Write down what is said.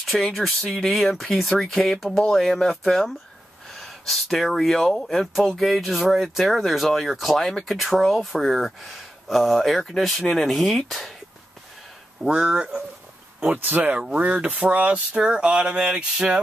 Changer, CD, MP3 capable, AM/FM, stereo, info gauges right there. There's all your climate control for your air conditioning and heat. Rear, what's that? Rear defroster, automatic shift.